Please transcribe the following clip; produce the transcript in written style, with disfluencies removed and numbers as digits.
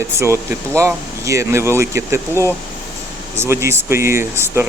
Цього тепла, є невелике тепло з водійської сторони.